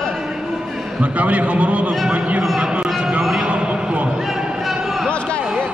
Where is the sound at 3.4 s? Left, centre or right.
Right.